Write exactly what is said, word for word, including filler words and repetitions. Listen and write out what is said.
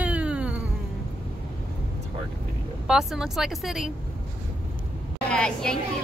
Boom. Target video. Boston looks like a city. At Yankee.